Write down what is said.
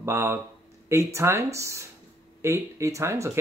About 8 times, eight times, okay.